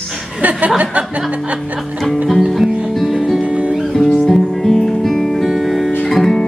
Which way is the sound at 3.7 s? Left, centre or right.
Centre.